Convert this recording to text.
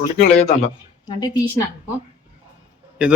2 కిలోలు వేయద్దు దాంట్లో. అంటే తీసిన అనుకో. ఏదో.